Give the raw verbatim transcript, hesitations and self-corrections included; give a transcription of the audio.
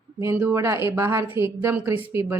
મેંદુવડા એ બહારથી એકદમ ક્રિસ્પી બને.